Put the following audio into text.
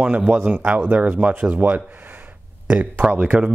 One, it wasn't out there as much as what it probably could have